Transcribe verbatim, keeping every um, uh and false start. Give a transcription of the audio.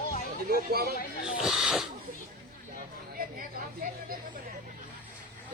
กิโลกว่ามั้ง